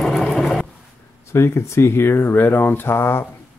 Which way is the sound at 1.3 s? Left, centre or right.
Left.